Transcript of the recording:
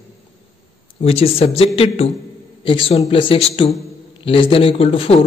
which is subjected to x1 plus x2 less than or equal to 4.